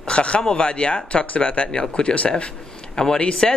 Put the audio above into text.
Chacham Ovadia talks about that in Yalkut Yosef, and what he says